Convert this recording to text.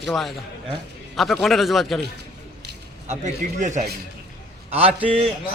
કરવા આવ્યા હતા? હે? આપણે કોને રજૂઆત કરી? આપણે ટીડીએ સાહેબ આથી.